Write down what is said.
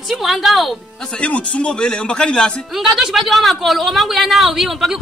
Chimwanga obe. Sasa imu tusumbo bele mbakani lasi. Ngato shibati wa makolo omangu ya nao bibo mpaka.